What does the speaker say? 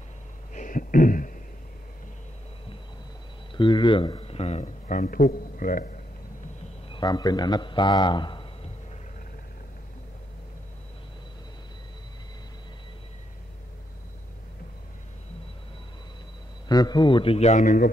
คือเรื่อง ความทุกข์และ ความเป็นอนัตตา พูดอีกอย่างหนึ่งก็